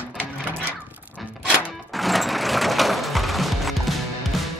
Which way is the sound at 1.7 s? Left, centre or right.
Centre.